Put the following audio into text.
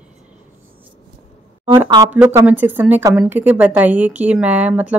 और आप लोग कमेंट सेक्शन में कमेंट करके बताइए कि मैं मतलब।